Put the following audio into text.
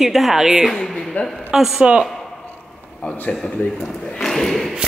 Det här är ju... Alltså... Jag har inte sett något liknande.